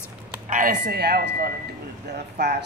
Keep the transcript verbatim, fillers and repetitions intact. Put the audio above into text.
I didn't say I was gonna do the five.